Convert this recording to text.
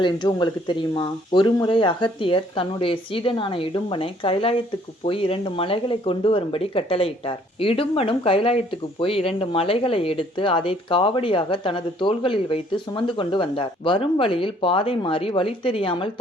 என்று உங்களுக்கு தெரியுமா? ஒருமுறை அகத்தியர் தன்னுடைய சீடனான இடும்பனை கைலாயத்துக்கு போய் 2 மலைகளை கொண்டு வரும்படி கட்டளையிட்டார். இடும்பனும் கைலாயத்துக்கு போய் 2 மலைகளை எடுத்து அதை காவடியாக தனது தோள்களில் வைத்து சுமந்து கொண்டு வந்தார். வரும் வழியில் பாதை மாறி வழி தெரியாமல்